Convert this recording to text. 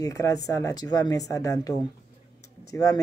Écrases ça là, tu vas mettre ça dans ton, tu vas mettre.